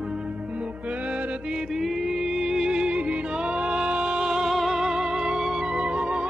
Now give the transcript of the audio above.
Mujer divina.